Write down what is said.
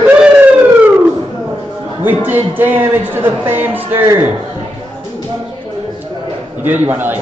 Woo! We did damage to the Famster. You good? You want to like